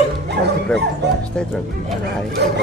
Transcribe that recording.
Non ti preoccupare, stai tranquillo, dai.